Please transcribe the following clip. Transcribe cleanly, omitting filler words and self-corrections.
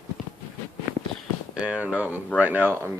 And right now I'm